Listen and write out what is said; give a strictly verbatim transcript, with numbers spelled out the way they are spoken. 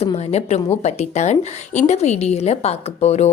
Promo பற்றி தான் இந்த வீடியோவில் பார்க்க போகிறோம்.